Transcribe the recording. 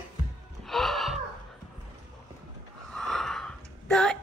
The